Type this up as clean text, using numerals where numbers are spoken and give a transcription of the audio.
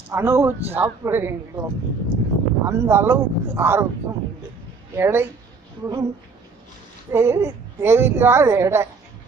அனுபவித்து சாப்பிடுகிறீர்களோ அந்த அளவுக்கு ஆரோக்கியம் உண்டு. எடை தேவையில்லாத எடை.